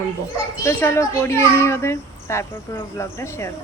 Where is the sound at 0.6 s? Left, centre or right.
Centre.